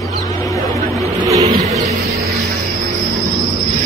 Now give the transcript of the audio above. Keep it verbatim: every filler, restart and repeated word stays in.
(no speech)